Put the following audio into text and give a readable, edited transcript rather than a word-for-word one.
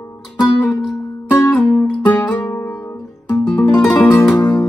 (no speech)